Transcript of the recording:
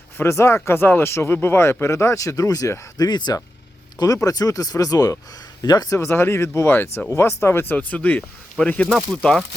Фреза, казали, що вибиває передачі. Друзі, дивіться, коли працюєте з фрезою, як це взагалі відбувається? У вас ставиться от сюди перехідна плита.